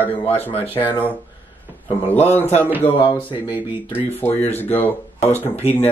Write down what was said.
I've been watching my channel from a long time ago. I would say maybe 3-4 years ago. I was competing.